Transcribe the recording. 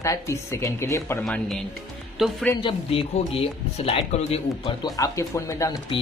है 30 सेकेंड के लिए परमानेंट। तो फ्रेंड जब देखोगे स्लाइड करोगे ऊपर तो आपके फ़ोन में डाउन।